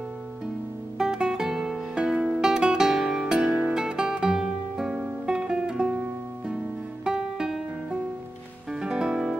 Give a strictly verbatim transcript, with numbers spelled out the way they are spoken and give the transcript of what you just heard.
(no speech)